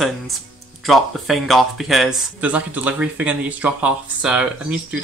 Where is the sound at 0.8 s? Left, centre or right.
Centre.